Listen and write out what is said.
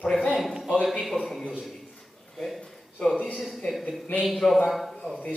Prevent other people from using it. Okay? So this is the main drawback of this.